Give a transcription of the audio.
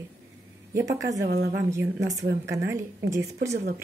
Я показывала вам ее на своем канале, где использовала.